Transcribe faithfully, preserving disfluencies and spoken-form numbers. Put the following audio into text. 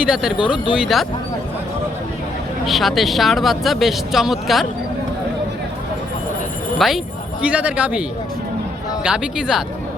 দাঁতের গরু, দুই দাঁত, সাথে ষাঁড় বাচ্চা, বেশ চমৎকার। ভাই, কি জাতের গাভী? গাভী কি জাত?